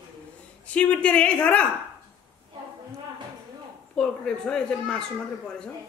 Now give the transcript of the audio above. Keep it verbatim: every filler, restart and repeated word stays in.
सिविडतिर यही छ र pork ribs हो, यो चाहिँ मासु मात्रै परेछ।